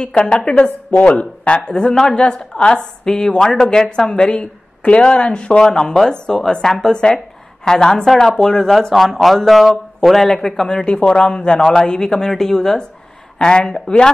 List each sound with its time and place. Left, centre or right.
0.0 s a woman's voice: left
8.9 s a woman's voice: centre